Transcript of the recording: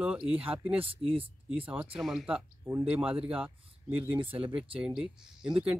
ఈ హ్యాపీనెస్ ఈ సంవత్సరం అంతా ఉండే మాదిరిగా మీరు దీన్ని సెలబ్రేట్ చేయండి. ఎందుకంటే